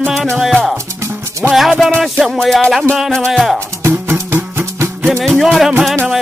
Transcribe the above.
Mana ya. Mo ya dana shem mo ya la mana ya. Gene nyora mana.